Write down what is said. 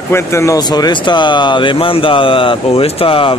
Cuéntenos sobre esta demanda o esta